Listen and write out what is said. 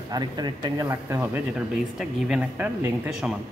আরেকটা রেক্ট্যাঙ্গেল আঁকতে হবে যেটার বেসটা গিভেন একটা লেংথের সমান।